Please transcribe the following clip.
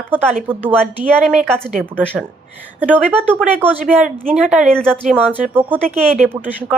মারফত আলিপুরদুয়ার ডিআরএম এর কাছে ডেপুটেশন। রবিবার দুপুরে কোচবিহার দিনহাটা রেলযাত্রী মঞ্চের পক্ষ থেকে এই ডেপুটেশন।